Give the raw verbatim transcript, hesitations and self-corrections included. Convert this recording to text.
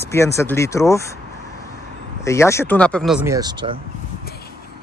pięćset litrów. Ja się tu na pewno zmieszczę.